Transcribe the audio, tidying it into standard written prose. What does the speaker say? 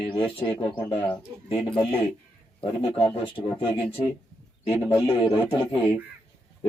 Waste చేయకోకుండా దీన్ని మళ్ళీ వర్మి కాంపోస్ట్ ఉపయోగించి దీన్ని మళ్ళీ రైతులకి.